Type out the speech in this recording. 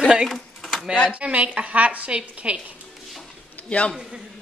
Like, man. I'm going to make a heart-shaped cake. Yum.